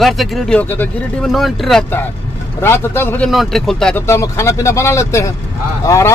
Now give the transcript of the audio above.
घर से गिरिडीह होकर, तो गिरिडीह में नो एंट्री रहता है, रात 10 बजे नो एंट्री खुलता है, तब तक हम खाना पीना बना लेते हैं। आराम।